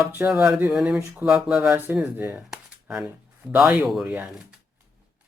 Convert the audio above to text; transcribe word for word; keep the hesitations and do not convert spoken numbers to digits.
Kitapçıya verdiği önemi şu kulaklığa verseniz diye. Yani daha iyi olur yani.